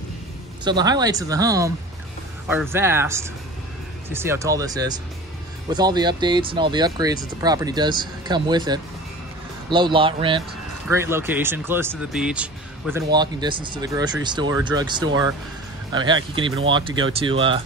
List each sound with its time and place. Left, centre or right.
0.7 s speech: centre